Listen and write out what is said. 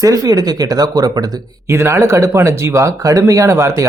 Selfie எடுக்க கேட்டதா கூறப்படுது. இதனால கடுப்பான ஜீவா கடுமையான வார்த்தை.